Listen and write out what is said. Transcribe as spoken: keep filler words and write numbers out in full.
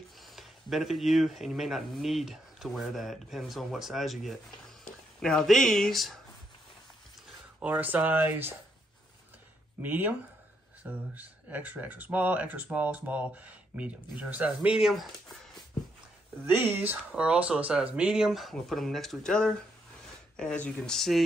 benefit you, and you may not need to wear that. Depends on what size you get. Now these are a size medium. So extra, extra small, extra small, small, medium. These are a size medium. These are also a size medium. We'll put them next to each other. As you can see,